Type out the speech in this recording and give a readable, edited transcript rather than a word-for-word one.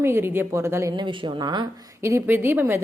ஆன்மீக ரீதியாக போகிறதால என்ன விஷயம்னா, இது இப்போ தீபம்.